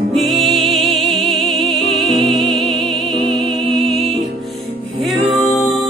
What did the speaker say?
Me. You.